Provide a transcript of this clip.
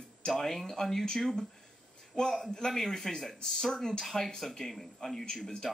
Dying on YouTube. Well, let me rephrase that. Certain types of gaming on YouTube is dying.